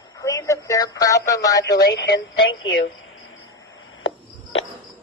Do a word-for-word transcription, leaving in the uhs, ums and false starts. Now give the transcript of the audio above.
Please observe proper modulation. Thank you.